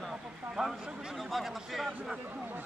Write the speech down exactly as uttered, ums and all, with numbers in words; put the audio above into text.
Ale czego się nie